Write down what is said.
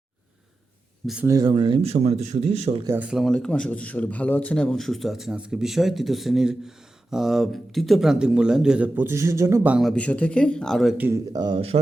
বিসমিল্লাহির রহমানির রহিম। সম্মানিত সুধী সকলকে আসসালামু আলাইকুম। আশা করছি সকলে ভালো আছেন এবং সুস্থ আছেন। আজকে বিষয় তৃতীয় শ্রেণীর তৃতীয় প্রান্তিক মূল্যায়ন 2025-এর জন্য বাংলা বিষয় থেকে আরও একটি।